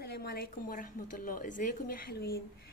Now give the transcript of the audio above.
السلام عليكم ورحمة الله، ازيكم يا حلوين؟